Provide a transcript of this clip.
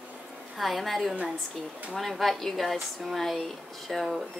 Hi, I'm Addie Umansky. I want to invite you guys to my show.